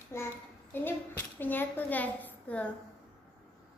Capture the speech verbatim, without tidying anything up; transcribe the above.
Nah, ini punya aku guys tuh.